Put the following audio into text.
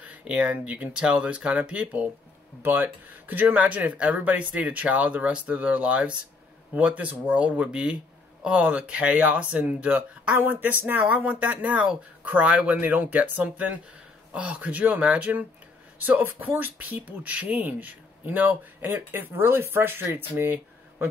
And you can tell those kind of people. But could you imagine if everybody stayed a child the rest of their lives? What this world would be? Oh, the chaos and I want this now, I want that now. Cry when they don't get something. Oh, could you imagine? So, of course, people change, you know, and it really frustrates me when